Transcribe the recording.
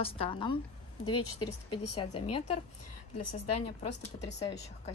Эластаном 2450 за метр для создания просто потрясающих